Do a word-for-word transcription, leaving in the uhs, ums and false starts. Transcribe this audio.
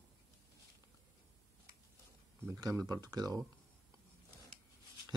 بنكمل برضو كده اهو.